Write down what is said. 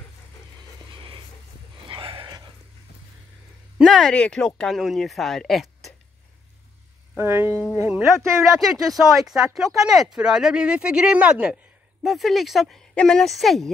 När är klockan ungefär 1? Himla tur att du inte sa exakt klockan 1, för då hade jag blivit förgrymmad nu. Varför liksom, jag menar, säg.